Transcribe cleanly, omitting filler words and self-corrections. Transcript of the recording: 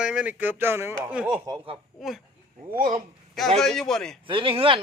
ไหมนี่เกิบเจ้านี่ โอ้ ขอบคุณครับ อุ้ย โอ้ ครับ กล้าใส่อยู่บ่นี่ ใส่ในเฮือน